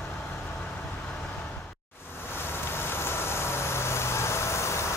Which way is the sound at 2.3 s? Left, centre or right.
Left.